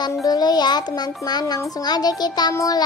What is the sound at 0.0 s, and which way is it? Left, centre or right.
Child singing, left.